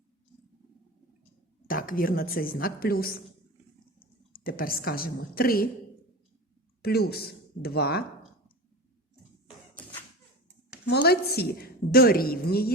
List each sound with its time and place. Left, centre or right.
1.6 s a woman's voice: left
4.3 s a woman's voice: left
6.8 s a woman's voice: left
10.8 s a woman's voice: left